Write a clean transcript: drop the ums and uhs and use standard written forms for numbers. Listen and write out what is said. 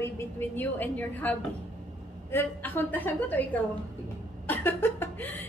Between you and your hubby. Eh, ako tasagot o ikaw? Tingin.